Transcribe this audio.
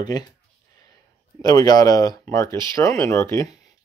Then we got a Marcus Stroman rookie.